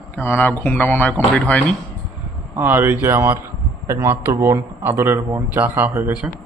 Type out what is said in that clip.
কেননা ঘুমটা মনে হয় কমপ্লিট হয়নি। আর এই যে আমার একমাত্র বোন, আদরের বোন, চা খাওয়া হয়ে গেছে।